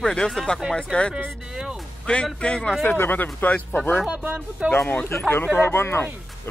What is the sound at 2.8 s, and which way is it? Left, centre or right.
Speech, left.